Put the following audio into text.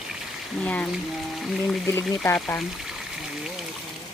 Ayan. Ang dinidilig ni Tatang.